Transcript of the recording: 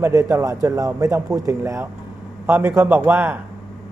มาโดยตลอดจนเราไม่ต้องพูดถึงแล้ว พอมีคนบอกว่า